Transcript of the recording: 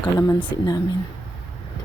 Kalamansi namin.